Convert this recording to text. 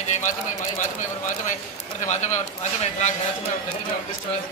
మాచమయ మాచమయ మాచమయ ప్రతి మాచమయ మాచమయ.